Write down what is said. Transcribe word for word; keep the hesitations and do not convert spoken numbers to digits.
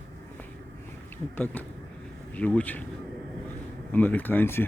Отак живуть американці.